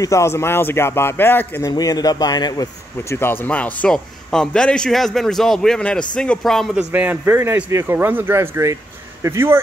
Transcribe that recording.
2,000 miles, it got bought back, and then we ended up buying it with 2,000 miles. So that issue has been resolved. We haven't had a single problem with this van. Very nice vehicle, runs and drives great. If you are